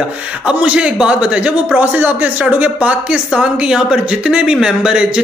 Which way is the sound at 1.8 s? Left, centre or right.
Right.